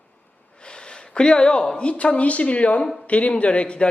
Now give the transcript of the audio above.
그리하여 2021년 대림절에